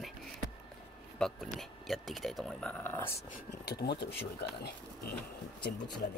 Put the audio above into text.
バックにね、やっていきたいと思います。ちょっともうちょっと後ろいからね。うん、全部連ね。